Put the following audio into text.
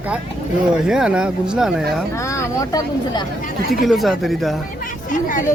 काय हे आहे ना, गुंजला ना या? हा, मोठा गुंजला. किती किलोचा तरी त्या? 3 किलो.